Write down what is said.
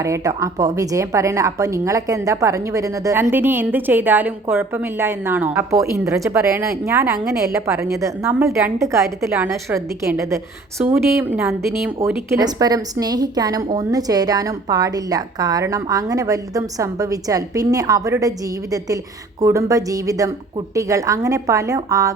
പറയട്ടോ. അപ്പോൾ വിജയം പറയണ, അപ്പോൾ നിങ്ങളൊക്കെ എന്താ പറഞ്ഞു വരുന്നത്? നന്ദിനി എന്ത് ചെയ്താലും കുഴപ്പമില്ല എന്നാണോ? അപ്പോൾ ഇന്ദ്രജ പറയണ, ഞാൻ അങ്ങനെയല്ല പറഞ്ഞത്. നമ്മൾ രണ്ട് കാര്യത്തിലാണ് ശ്രദ്ധിക്കേണ്ടത്. സൂര്യയും നന്ദിനിയും ഒരിക്കലും പരസ്പരം സ്നേഹിക്കാനും ഒന്നു ചേരാനും പാടില്ല. കാരണം അങ്ങനെ വല്ലതും സംഭവിച്ചാൽ പിന്നെ അവരുടെ ജീവിതത്തിൽ കുടുംബജീവിതം, കുട്ടികൾ, അങ്ങനെ പല.